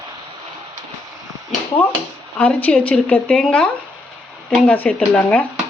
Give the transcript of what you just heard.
இப்போது அரைச்சி வச்சுருக்க தேங்காய் சேர்த்துடலாங்க.